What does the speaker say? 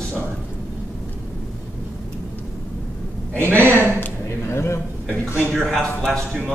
Son. Amen. Amen. Have you cleaned your house the last 2 months?